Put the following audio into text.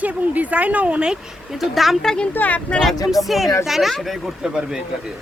এবং ডিজাইনও অনেক, কিন্তু দামটা কিন্তু আপনার একদম সেম, তাই না? সেটাই করতে পারবে এটা দিয়ে।